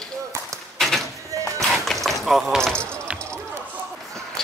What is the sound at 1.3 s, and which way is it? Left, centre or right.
Music, right.